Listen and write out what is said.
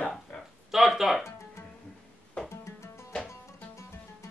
Tak, tak.